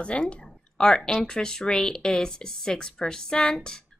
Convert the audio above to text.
Our interest rate is 6%.